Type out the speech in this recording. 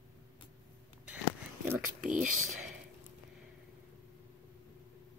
It looks beast.